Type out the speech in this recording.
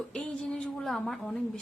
এই জিনিসগুলো আমার অনেক বেশি।